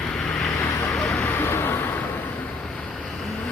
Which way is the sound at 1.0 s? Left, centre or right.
Centre.